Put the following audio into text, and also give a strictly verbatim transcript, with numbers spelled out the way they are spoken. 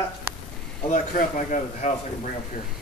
All that crap I got at the house I can bring up here.